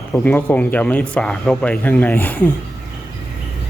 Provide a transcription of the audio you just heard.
ผมก็คงจะไม่ฝ่าเข้าไปข้างใน